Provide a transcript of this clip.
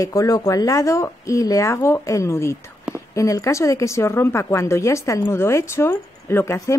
Le coloco al lado y le hago el nudito. En el caso de que se os rompa cuando ya está el nudo hecho, lo que hacemos